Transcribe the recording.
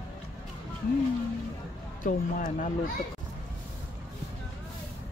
ចូលមកណាលោកទឹក។